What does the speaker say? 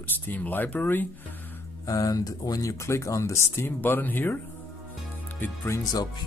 Steam library, and when you click on the Steam button here, it brings up